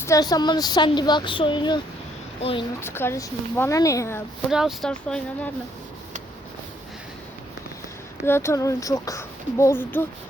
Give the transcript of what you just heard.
İstersen bana Sandbox oyunu oynat kardeşim. Bana ne ya? Brawl Stars oynamam ben. Zaten oyun çok bozdu.